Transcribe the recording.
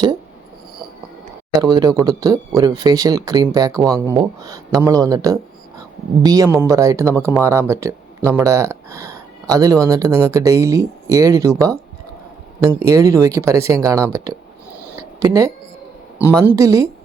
60 രൂപ കൊടുത്ത് ഒരു facial cream pack വാങ്ങുമ്പോൾ നമ്മൾ വന്നിട്ട് BM മെമ്പറായിട്ട് നമുക്ക് മാറാൻ പറ്റും. നമ്മുടെ അതിൽ വന്നിട്ട് നിങ്ങൾക്ക് ഡെയിലി 7 രൂപ, നിങ്ങൾക്ക് 7 രൂപയ്ക്ക് പരസ്യം കാണാൻ പറ്റും. പിന്നെ മന്ത്ലി.